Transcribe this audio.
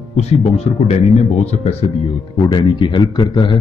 उसी बाउंसर को डैनी ने बहुत से पैसे दिए होते। वो डैनी की हेल्प करता है।